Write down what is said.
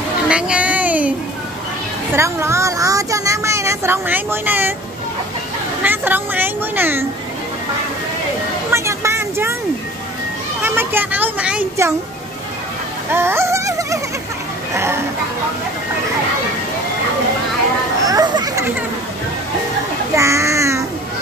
ហ្នឹងហើយ ស្រងល្អល្អចុះណាម៉ែណា ស្រងម៉ែមួយណា ណាស្រងម៉ែមួយណា មិនអត់បានអញ្ចឹងហើយ មិនគេអត់ឲ្យម៉ែអញ្ចឹងអឺចា។